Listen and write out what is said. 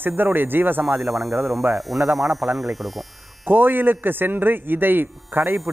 சித்தருடைய ஜீவசமாதியில் வணங்குறது ரொம்ப உன்னதமான பலன்களை கொடுக்கும். கோயிலுக்கு சென்று இதை கடைபிடி.